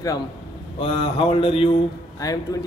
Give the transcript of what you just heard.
Ram. How old are you? I am 20.